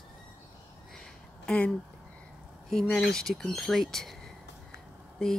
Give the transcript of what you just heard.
And he managed to complete the